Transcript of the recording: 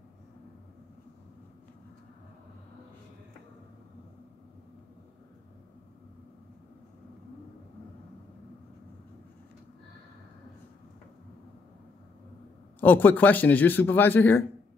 Oh, quick question. Is your supervisor here?